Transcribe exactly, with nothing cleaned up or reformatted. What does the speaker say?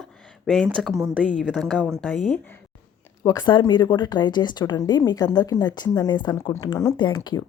వేయించక ముందు ఈ విధంగా ఉంటాయి. ఒకసారి మీరు కూడా ట్రై చేసి చూడండి. మీకు అందరికీ నచ్చిందనేసి అనుకుంటున్నాను. Thank you.